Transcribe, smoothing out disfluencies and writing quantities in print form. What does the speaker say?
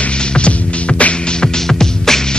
(no speech)